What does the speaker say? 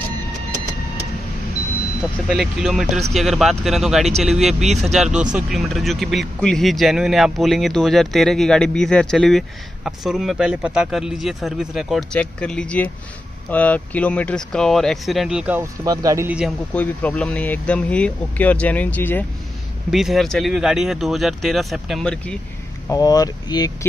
सबसे पहले किलोमीटर्स की अगर बात करें तो गाड़ी चली हुई है 20,200 किलोमीटर, जो कि बिल्कुल ही जेन्युइन है। आप बोलेंगे 2013 की गाड़ी 20,000 चली हुई है। आप शोरूम में पहले पता कर लीजिए, service record check कर लीजिए किलोमीटर्स का और एक्सीडेंटल का, उसके बाद गाड़ी लीजिए। हमको कोई भी प्रॉब्लम नहीं है, एकदम ही ओके और जेन्युइन चीज़ है। 20,000 चली हुई गाड़ी है 2013 सितंबर की। और ये।